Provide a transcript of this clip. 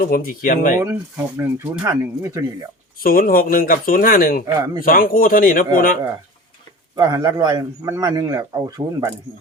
ผมสิเขียนไว้ 061 051มีเท่านี้แล้ว 061กับ051 เออมี สองคู่เท่านี้นะปูเนาะ เออว่าหันหลักร้อยมันมาหนึ่งแล้วเอาศูนย์บัน